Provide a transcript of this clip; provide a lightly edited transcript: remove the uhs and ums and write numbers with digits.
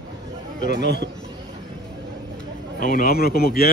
Pero no. Vámonos, vámonos, como que ya.